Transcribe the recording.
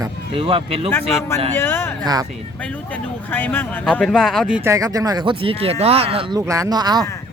ถือว่าเป็นลูก นัก ศิษย์ ร้องมันเยอะ ครับ ไม่รู้จะดูใครมั่งล่ะ เอาเป็นว่าเอาดีใจครับจังหน่อยกับคนสีเกียรติเนาะลูกหลานเนาะเอา